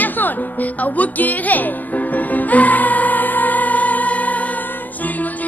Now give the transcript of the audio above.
Honey, a wicked head.